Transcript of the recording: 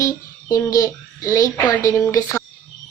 ನಿಮಗೆ ಲೈಕ್ ಮಾಡಿ, ನಿಮಗೆ.